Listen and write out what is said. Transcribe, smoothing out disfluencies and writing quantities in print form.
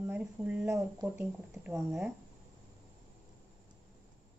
இந்த மாதிரி ஃபுல்லாக ஒரு கோட்டிங் கொடுத்துட்டு வாங்க.